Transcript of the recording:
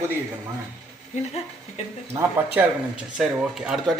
கொதிக்க வைக்கணுமா? நான் பச்சையாக இருக்கும்னு நினச்சேன். சரி, ஓகே, அடுத்த வாட்டி.